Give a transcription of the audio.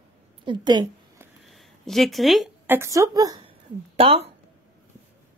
D. J'écris أكتب. Da.